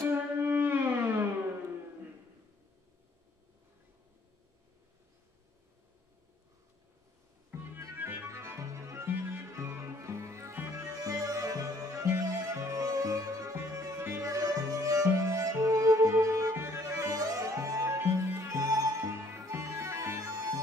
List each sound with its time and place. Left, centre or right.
0.1 s music: right
7.5 s music: right
11.0 s music: right